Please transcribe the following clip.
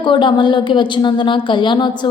Code అమల్లోకి వచ్చినందున కళ్యాణోత్సవం.